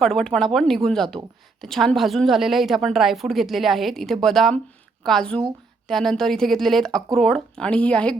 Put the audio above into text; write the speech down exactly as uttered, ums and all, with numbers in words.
कडवटपणा पण निघून जातो. तर छान भाजून झालेलं आहे. इथे आपण ड्रायफ्रूट घेतलेले आहेत. इथे बदाम, काजू, त्यानंतर इथे घेतलेले आहेत अक्रोड आणि ही आहे.